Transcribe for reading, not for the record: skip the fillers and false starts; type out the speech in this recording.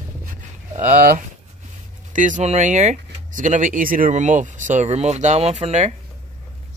This one right here is gonna be easy to remove. So remove that one from there.